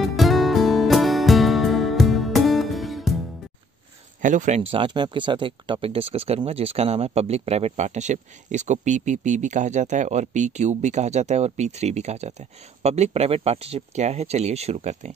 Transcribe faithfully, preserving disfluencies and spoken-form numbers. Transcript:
Hello friends, आज मैं आपके साथ एक टॉपिक डिस्कस करूंगा जिसका नाम है public private partnership. इसको P P P भी कहा जाता है और पी क्यूब भी कहा जाता है और पी थ्री भी कहा जाता है। Public private partnership क्या है, चलिए शुरू करते हैं।